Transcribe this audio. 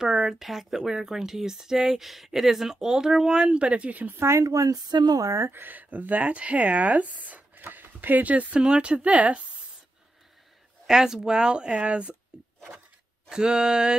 Bird pack that we're going to use today. It is an older one, but if you can find one similar that has pages similar to this, as well as good